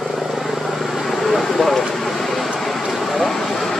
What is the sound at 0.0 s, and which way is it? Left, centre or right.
Vehicle, centre.